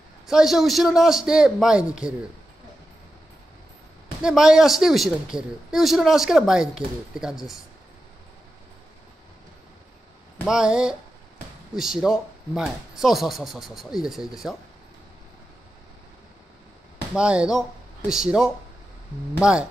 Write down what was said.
最初、後ろの足で前に蹴る。で、前足で後ろに蹴る。で、後ろの足から前に蹴るって感じです。前、後ろ、前。そうそうそうそうそう。いいですよ、いいですよ。前の、後ろ、前。